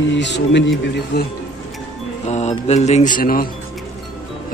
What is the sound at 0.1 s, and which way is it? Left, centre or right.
Speech, left.